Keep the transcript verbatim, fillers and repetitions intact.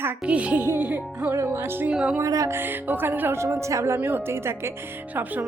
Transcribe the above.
থাকি। আমরা মাসি মামারা ওখানে সবসময় ছ্যাবলামি হতেই থাকে সবসময়।